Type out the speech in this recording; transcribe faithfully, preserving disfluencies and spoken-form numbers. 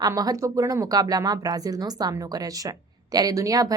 આ મહત્વપૂર્ણ મુકાબલામાં બ્રાઝિલનો સામનો કરે છે, ત્યારે દુનિયાભર.